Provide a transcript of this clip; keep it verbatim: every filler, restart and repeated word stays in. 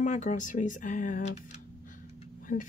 My groceries, I have one.